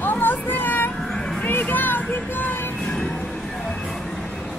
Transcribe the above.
Almost there. Here you go. Keep going.